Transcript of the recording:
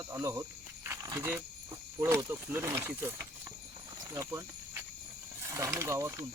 आलो आहोत. हे जे पोळं होतं फुलोरी म्हशीचं, ते आपण डहाणू गावातून.